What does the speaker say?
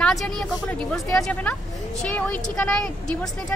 না জানিয়ে কখনো ডিভোর্স দেওয়া যাবে না। সে ওই ঠিকানায় ডিভোর্স লেটার।